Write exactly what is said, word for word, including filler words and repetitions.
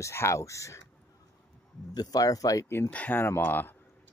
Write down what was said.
House, the firefight in Panama.